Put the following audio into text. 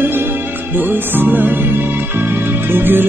Bu ıslak, bu.